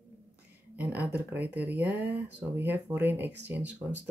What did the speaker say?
And other criteria, so we have foreign exchange constraint.